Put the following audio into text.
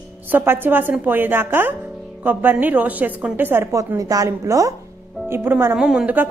So పచ్చివాసన పోయేదాకా కొబ్బరిని రోస్ట్ చేసుకుంటే సరిపోతుంది తాలింపులో. ఇప్పుడు మనము ముందుగా